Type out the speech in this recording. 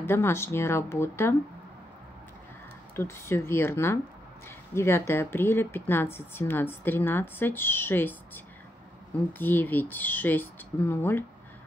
Домашняя работа. Тут все верно. 9 апреля, 15, 17, 13, 6, 9, 6, 0.